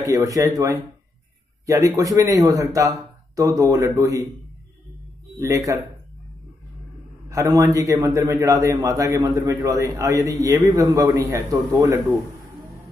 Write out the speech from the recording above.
की अवश्य चढ़वाएं। यदि कुछ भी नहीं हो सकता तो 2 लड्डू ही लेकर हनुमान जी के मंदिर में चढ़ा दें, माता के मंदिर में चढ़ा दें। और यदि ये भी संभव नहीं है तो 2 लड्डू।